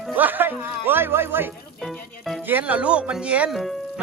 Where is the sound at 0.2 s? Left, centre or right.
Right.